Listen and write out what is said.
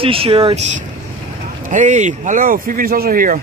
T-shirts. Hey, hello, Vivian is also here.